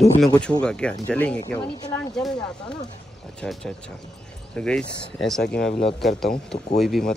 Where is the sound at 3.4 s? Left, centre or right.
Centre.